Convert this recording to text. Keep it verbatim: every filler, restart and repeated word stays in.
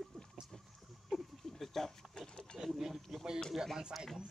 ទៅចាប់ យកមកវាបានសែក។